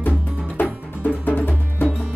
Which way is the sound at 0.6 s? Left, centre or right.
Left.